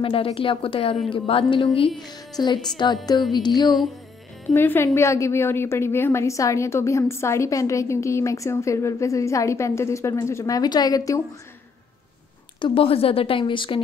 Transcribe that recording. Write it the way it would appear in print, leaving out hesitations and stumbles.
मैं डायरेक्टली आपको तैयार होने के बाद मिलूंगी। So let's start the video. तो मेरी फ्रेंड भी आगे भी और ये पड़ी हुई है हमारी साड़ियाँ। तो अभी हम साड़ी पहन रहे हैं क्योंकि मैक्सिमम फेयरवेल पे सभी साड़ी पहनते हैं, तो इस पर मैंने सोचा मैं भी ट्राई करती हूँ। तो बहुत ज़्यादा टाइम वेस्ट करने।